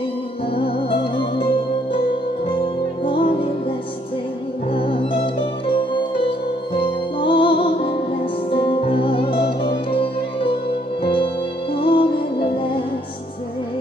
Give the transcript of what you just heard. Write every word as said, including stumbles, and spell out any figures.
Love, long and lasting love, long and lasting love, long and lasting.